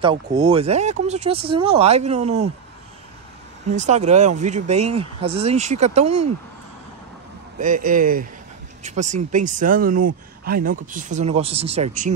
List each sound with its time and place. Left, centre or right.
0.0 s speech: centre
3.7 s speech: centre
7.5 s speech: right